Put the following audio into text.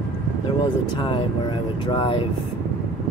There was a time where I would drive.